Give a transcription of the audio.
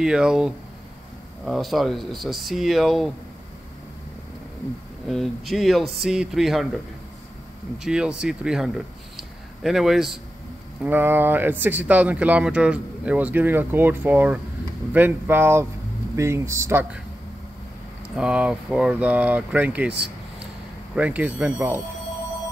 Sorry, it's a GLC 300. GLC 300. Anyways, at 60,000 kilometers, it was giving a code for vent valve being stuck for the crankcase vent valve.